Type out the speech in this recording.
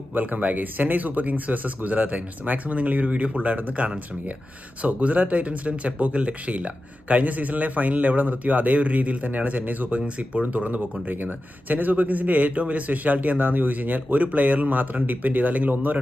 Welcome back guys. Chennai Super Kings versus Gujarat Titans. Maximum നിങ്ങൾ ഈ ഒരു video ഫുള്ളായിട്ടൊന്ന് കാണാൻ ശ്രമിക്കുക. സോ ഗുജറാത്ത് ടൈറ്റൻസിലും ചെപ്പോക്കിൽ രക്ഷയില്ല. കഴിഞ്ഞ സീസണിലെ ഫൈനലിൽ എവിടെ നിർത്തിയോ അതേ ഒരു രീതിയിൽ തന്നെയാണ് ചെന്നൈ സൂപ്പർ കിങ്സ് ഇപ്പോഴും തുടർന്ന് പോയിക്കൊണ്ടിരിക്കുന്നത്. ചെന്നൈ സൂപ്പർ കിങ്സിന്റെ ഏറ്റവും വലിയ സ്പെഷ്യാലിറ്റി എന്താണെന്ന് ചോദിച്ചു കഴിഞ്ഞാൽ ഒരു പ്ലെയറിൽ മാത്രം ഡിപ്പെൻഡ് ചെയ്ത് അല്ലെങ്കിൽ ഒന്നോ